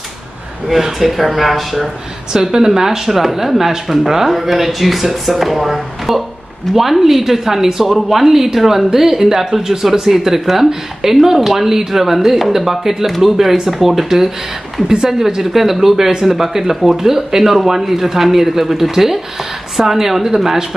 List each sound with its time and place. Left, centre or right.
0.7 s speech: centre
2.3 s speech: centre